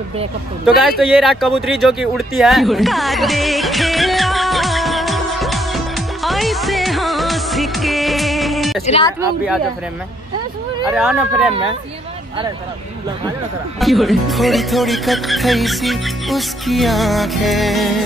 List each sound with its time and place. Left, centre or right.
0.7 s a sound: centre
8.8 s a woman's voice: left
10.9 s speech: centre
13.7 s speech: centre